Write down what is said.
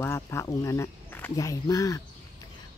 ว่าพระองค์นั้นนะใหญ่มาก